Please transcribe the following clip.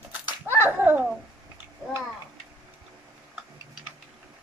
Oh. Wow.